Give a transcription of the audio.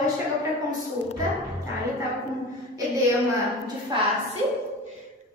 Chegou para consulta, tá? Ele tava com edema de face.